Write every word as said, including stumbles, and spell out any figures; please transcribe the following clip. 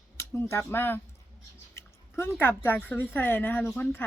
ลุงกลับมา เพิ่งกลับจากสวิตเซอร์แลนด์นะคะทุกคนค่ะ